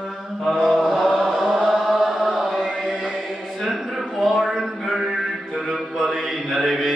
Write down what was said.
சென்று வாழுங்கள். திருப்பலி நிறைவே.